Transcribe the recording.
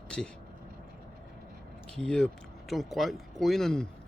기에 좀 꼬이는.